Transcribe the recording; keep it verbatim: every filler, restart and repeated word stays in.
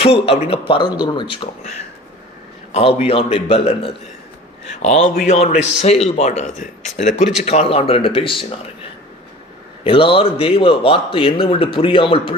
ஃபு அப்படின்னா பறந்துரும்னு வச்சுக்கோங்க. ஆவியானுடைய பலன் அது, ஆவியானுடைய செயல்பாடு அது. இதை குறித்து காலைல ஆண்டவர் என்று பேசினாருங்க. எல்லாரும் தேவ வார்த்தை என்னவென்று புரியாமல்.